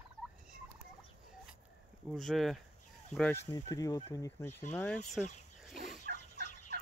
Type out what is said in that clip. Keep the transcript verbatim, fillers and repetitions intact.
Уже брачный период у них начинается.